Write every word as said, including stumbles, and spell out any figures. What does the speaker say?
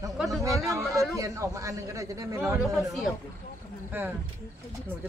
ก็ดึงเอาเรื่องมาเลยลูก เทียนออกมาอันนึงก็ได้จะได้ไม่ร้อน แล้วก็เสียบ เออ หนูจะ